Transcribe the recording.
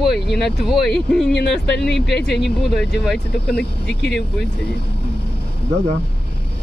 Не на твой, не на остальные 5 я не буду одевать, я только на где Кирилл будет сидеть. Да-да.